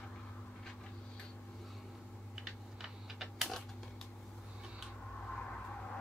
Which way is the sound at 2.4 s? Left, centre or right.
Centre.